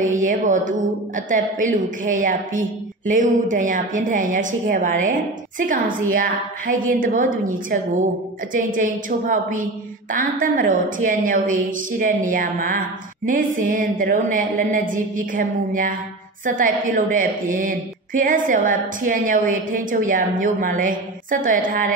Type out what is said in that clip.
ရဲဘော်တူအသက်ပေးလူခဲရပြီး ၄ဦးဒဏ်ရာပြင်းထန်ရရှိခဲ့ပါတယ်။စစ်ကောင်စီကဟိုင်ဂင်သဘောတူညီချက်ကိုအကြိမ်ကြိမ်ချိုးဖောက်ပြီးတအာင်းတပ်မတော် TNLA ရှိတဲ့နေရာမှာနေ့စဉ်ဒရုန်းနဲ့လက်နက်ကြီးပစ်ခတ်မှုများဆက်တိုက်ပြုလုပ်တဲ့အပြင် PSLF TNLA ထိန်းချုပ်ရာမြို့မှာလည်းဆက်သွယ်ထား